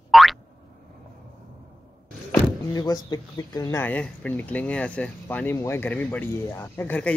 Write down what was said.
Mummy को बस pick pick करना आए हैं, फिर निकलेंगे यहाँ से। पानी मुँह है, गर्मी बड़ी है यार। घर का।